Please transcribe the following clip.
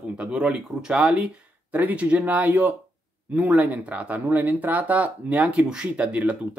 Punta, due ruoli cruciali. 13 gennaio, nulla in entrata, nulla in entrata, neanche in uscita a dirla tutta.